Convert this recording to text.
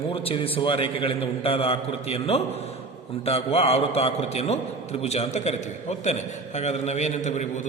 ಮೂರು ಛೇದಿಸುವ ರೇಖೆಗಳಿಂದ ಉಂಟಾದ ಆಕೃತಿಯನ್ನು, ಉಂಟಾಗುವ ಆವೃತ ಆಕೃತಿಯನ್ನು ತ್ರಿಭುಜ ಅಂತ ಕರಿತೀವಿ, ಹೌದಾನೆ? ಹಾಗಾದ್ರೆ ನಾವೇನಂತ ಬರಿಬೋದು?